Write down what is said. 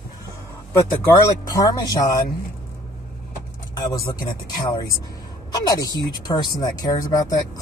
But the garlic Parmesan, I was looking at the calories. I'm not a huge person that cares about that.